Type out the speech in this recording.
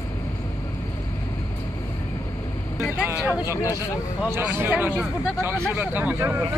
Neden çalışmıyorsun? Sen biz burada vatandaşla Çalışıyorlar, tamam.